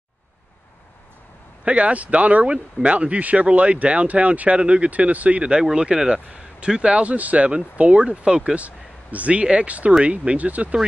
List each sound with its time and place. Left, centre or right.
1.6 s speech: right
5.6 s speech: centre
8.5 s speech: right